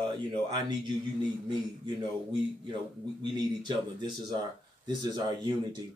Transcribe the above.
You know, I need you, you need me. You know, we need each other. This is our unity.